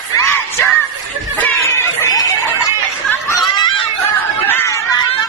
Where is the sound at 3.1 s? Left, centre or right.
Centre.